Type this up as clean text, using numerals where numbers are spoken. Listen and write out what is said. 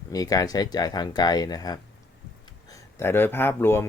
มีการใช้จ่ายทางไกลนะครับ แต่โดยภาพรวม